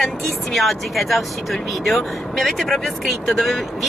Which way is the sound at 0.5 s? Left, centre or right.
Centre.